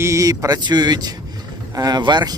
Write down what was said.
І працюють верх.